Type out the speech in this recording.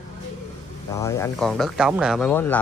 Rồi anh còn đất trống nè, mai mốt anh làm.